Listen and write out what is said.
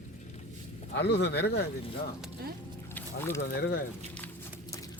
알로 더 내려가야 됩니다. 네? 알로 더 내려가야 돼.